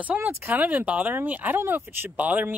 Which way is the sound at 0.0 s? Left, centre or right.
Centre.